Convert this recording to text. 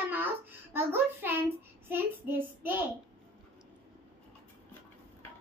Mouse were good friends since this day.